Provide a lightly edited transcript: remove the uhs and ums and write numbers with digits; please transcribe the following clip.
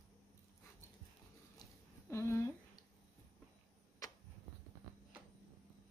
ううん。